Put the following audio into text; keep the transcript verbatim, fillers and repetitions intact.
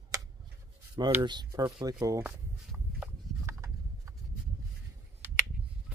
Motor's perfectly cool.